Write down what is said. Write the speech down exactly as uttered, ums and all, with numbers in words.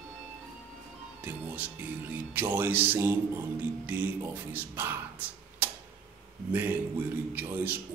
There was a rejoicing on the day of his birth. Men will rejoice.